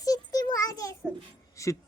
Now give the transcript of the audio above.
చిట్టి బాగా.